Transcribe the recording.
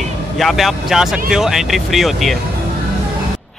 यहाँ पे आप जा सकते हो, एंट्री फ्री होती है।